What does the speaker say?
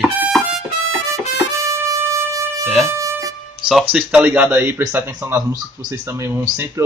Certo? Só pra vocês ficarem ligados aí, prestar atenção nas músicas que vocês também vão sempre.